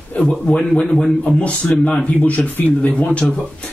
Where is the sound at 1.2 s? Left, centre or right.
Left.